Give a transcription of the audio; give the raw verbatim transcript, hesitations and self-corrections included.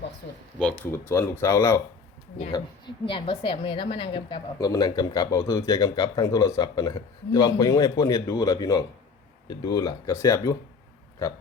บอกสูตร บอกสูตรสอนลูกสาวเรานี่ครับ ยานบ่แซ่บเลยแล้วมานั่งกำกับเอา เรามานั่งกำกับเอาโทรเทียกำกับทางโทรศัพท์อะนะแต่ว่าพอยังไม่พ้นเฮ็ดดูล่ะพี่น้องเฮ็ดดูล่ะก็แซ่บอยู่ครับ